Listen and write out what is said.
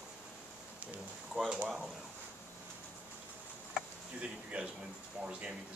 For quite a while now. Do you think if you guys win tomorrow's game, you